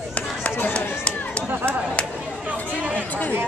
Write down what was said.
Two.